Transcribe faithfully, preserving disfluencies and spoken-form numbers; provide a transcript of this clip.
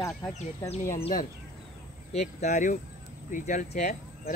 આખા ખેતરની અંદર એક ધાર્યું રિઝલ્ટ છે.